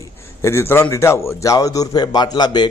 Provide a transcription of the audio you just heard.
તેથી ત્રણ રીઢાઓ જાવેદ ઉર્ફે બાટલા બેગ.